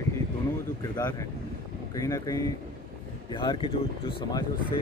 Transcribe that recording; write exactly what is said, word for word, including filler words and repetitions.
कि दोनों जो किरदार हैं वो कहीं ना कहीं बिहार के जो जो समाज है उससे।